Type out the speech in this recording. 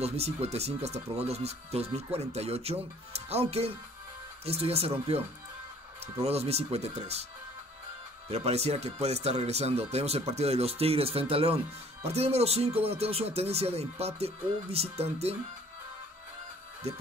2055 hasta Progol 2048. Aunque esto ya se rompió. El Progol 2053. Pero pareciera que puede estar regresando. Tenemos el partido de los Tigres frente a León. Partido número 5. Bueno, tenemos una tendencia de empate o visitante. De